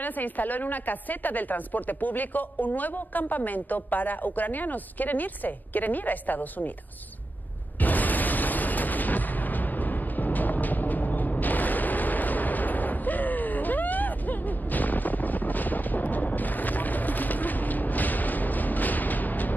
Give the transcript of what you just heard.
Se instaló en una caseta del transporte público un nuevo campamento para ucranianos. Quieren irse, quieren ir a Estados Unidos.